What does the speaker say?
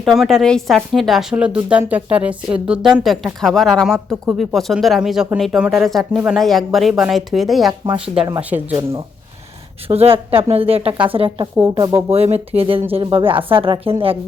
টমেটোর এই চাটনিটা আসলে দুর্দান্ত একটা খাবার, আর আমার তো খুবই পছন্দের। আমি যখন এই টমেটোর চাটনি বানাই একবারেই বানাই থুয়ে দেই 1 মাস 1.5 মাসের জন্য। সোজা একটা আপনার যদি একটা কাঁচের একটা কৌটা বা বয়েমে থুয়ে দেন, যেভাবে আচার রাখেন, এক।